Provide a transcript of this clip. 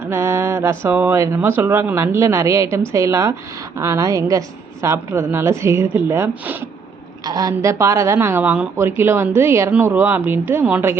ரசம் என்னமோ சொல்கிறாங்க. நண்டில் நிறைய ஐட்டம் செய்யலாம். ஆனால் எங்கே சாப்பிட்றதுனால செய்கிறதில்ல. அந்த பாறை தான் நாங்கள் வாங்கினோம். ஒரு கிலோ வந்து 200 ரூவா அப்படின்ட்டு 1.5.